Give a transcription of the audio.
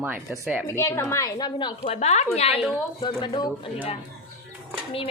ไม้แต่แซ่บ มีแกงหน่อไม้เนาะพี่น้องถ้วยบ้านใหญ่ส่วนปลาดุกอันนี้ก็ มี